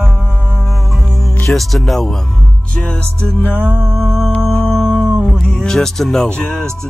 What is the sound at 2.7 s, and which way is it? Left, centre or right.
Music, left.